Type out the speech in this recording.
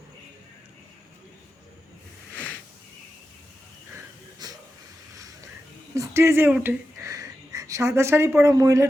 স্টেজে উঠে সাদা শাড়ি পরা মহিলা।